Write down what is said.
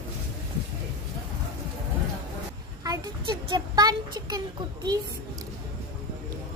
அடுத்து Japan chicken குட்டீஸ்.